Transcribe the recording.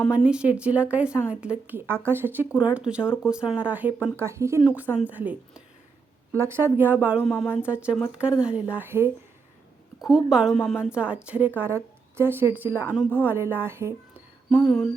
मामांनी शेटजीला काय सांगितलं की आकाशाची कुऱ्हाड तुझ्यावर कोसळणार आहे, पण काहीही नुकसान झाले. लक्षात घ्या, बाळूमामांचा चमत्कार झालेला आहे. खूप बाळूमामांचा आश्चर्यकारक त्या शेटजीला अनुभव आलेला आहे. म्हणून.